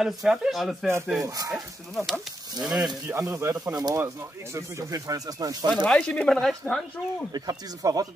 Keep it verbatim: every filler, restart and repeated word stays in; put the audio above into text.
Alles fertig? Alles fertig. Oh. Echt? Ist denn nur noch Sand? Nee, nee, die andere Seite von der Mauer ist noch. Ich setze mich auf jeden Fall jetzt erstmal entspannt. Dann reiche mir meinen rechten Handschuh. Ich hab diesen verrotteten.